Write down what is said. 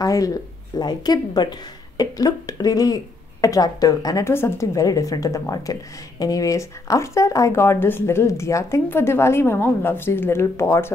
I like it, but it looked really attractive and it was something very different in the market. Anyways, after that I got this little diya thing for Diwali. My mom loves these little pots.